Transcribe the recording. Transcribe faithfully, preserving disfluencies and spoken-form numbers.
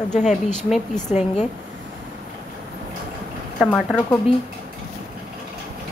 जो है बीच में पीस लेंगे। टमाटर को भी।